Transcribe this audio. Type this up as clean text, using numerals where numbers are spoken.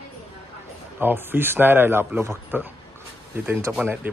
Office नाही राहिलं आपलं फक्त, ते त्यांचं पण आहे ते.